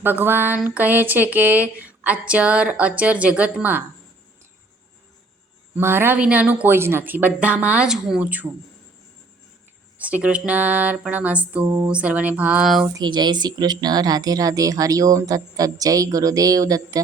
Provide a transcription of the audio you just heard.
ભગવાન કહે છે કે આ ચર અચર જગતમાં મારા વિનાનું કોઈ જ નથી, બધામાં જ હું છું. શ્રી કૃષ્ણાર્પણમસ્તુ. સર્વને ભાવથી જય શ્રી કૃષ્ણ, રાધે રાધે, હરિઓમ તત્સત, જય ગુરુદેવ દત્ત.